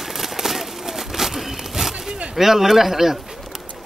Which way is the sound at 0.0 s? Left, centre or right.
Centre.